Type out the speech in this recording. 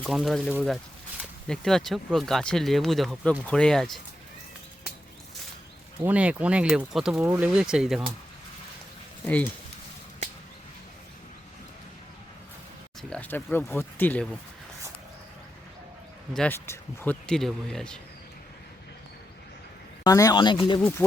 গন্ধরাজ লেবুর গাছ দেখতে পাচ্ছ, পুরো গাছে লেবু দেখো পুরো ভরে আছে, অনেক অনেক লেবু, কত বড় লেবু দেখছো, এই দেখো, এই গাছটা পুরো ভর্তি লেবু, জাস্ট ভর্তি লেবু হয়ে আছে, মানে অনেক লেবু।